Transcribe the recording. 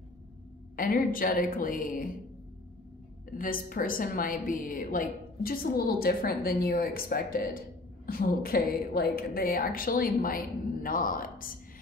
Energetically, this person might be like just a little different than you expected. Okay, like they actually might not.